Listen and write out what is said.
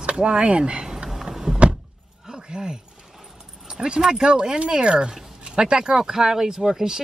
It's flying. Okay. Every time I go in there, like that girl Kylie's working, she